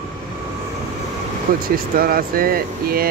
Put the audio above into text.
कुछ इस तरह से ये।